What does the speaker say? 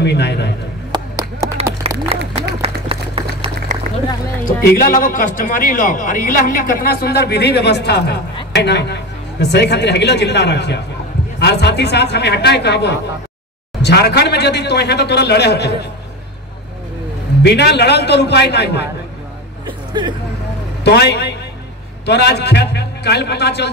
नहीं रहतो। तो इगला लगो कस्टमरी लॉ, और इगला हमनी कितना सुंदर विधि व्यवस्था है, है ना? तो सही खातिर हेगलो जिंदा रखिया। और साथ ही साथ हमें हटाए कहबो, झारखंड में यदि तोय है तो तोरा लड़े हतो, बिना लड़ल तोर उपाय नहीं हो। तोय तोरा आज खेत काल पता चल।